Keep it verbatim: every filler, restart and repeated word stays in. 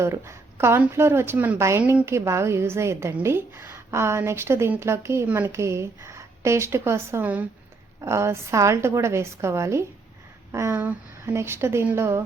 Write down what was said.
Cornflour వచ్చి మన బైండింగ్కి బాగా యూజ్ అయ్యిద్దండి. నెక్స్ట్ దీంట్లోకి మనకి టేస్ట్ కోసం సాల్ట్ కూడా వేసుకోవాలి. నెక్స్ట్ దీనిలో.